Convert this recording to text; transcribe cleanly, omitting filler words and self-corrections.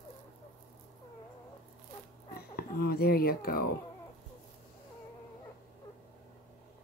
Oh, there you go.